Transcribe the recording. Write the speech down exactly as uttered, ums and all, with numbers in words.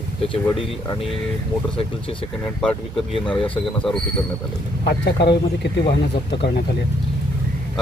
त्याचे वडील आणि मोटरसायकलचे second hand part विकत घेणार या सगळ्यांनाच आरोपी करण्यात आलेले आहे. आजच्या कारवाईमध्ये किती वाहनं जप्त करण्यात आली आहेत?